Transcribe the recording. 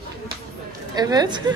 Evet.